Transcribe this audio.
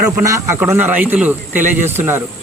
ఆరోపణ అక్కడున్న రైతులు తెలియజేస్తున్నారు.